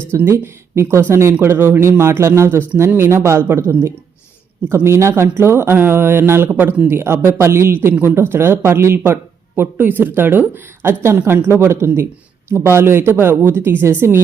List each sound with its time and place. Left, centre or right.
0.1 s speech: right